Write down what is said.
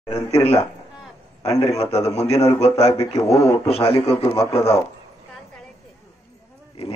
ಅಂತಿರಲ್ಲ ಅನ್ರಿ, ಮತ್ತೆ ಅದು ಮುಂದಿನವ್ರಿಗೆ ಗೊತ್ತಾಗ್ಬೇಕು. ಓ ಒಟ್ಟು ಸಾಲಿ ಕಲ್ತು ಮಕ್ಳದಾವ.